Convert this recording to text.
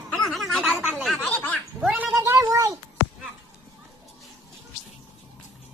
ગોરા નગર ગયો મોય.